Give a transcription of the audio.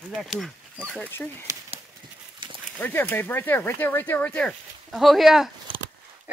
Where's that coon? That's our tree. Right there, babe. Right there. Right there. Right there. Right there. Oh, yeah.